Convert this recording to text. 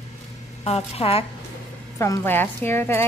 A pack from last year that I